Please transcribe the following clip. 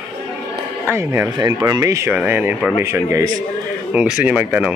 Ay, meron sa information. Ayan, information guys. Kung gusto niyo magtanong.